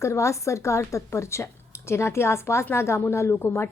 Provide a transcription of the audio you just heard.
કરવા સરકાર તત્પર છે, જેનાથી આસપાસના ગામોના લોકો માટે.